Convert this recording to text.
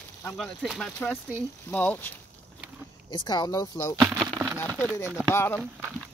I'm going to take my trusty mulch. It's called NoFloat. And I put it in the bottom.